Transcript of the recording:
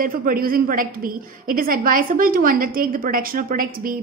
For producing product B, it is advisable to undertake the production of product B.